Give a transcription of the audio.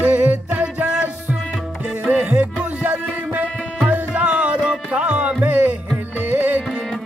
तजस्सुस के रह गुजर में हजारों काबे हैं, लेकिन।